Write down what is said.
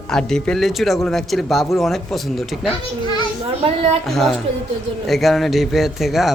আর ডিপের লিচুটা গুলো অ্যাকচুয়ালি বাবুর অনেক পছন্দ, ঠিক না? হ্যাঁ, এই কারণে ডিপের থেকে।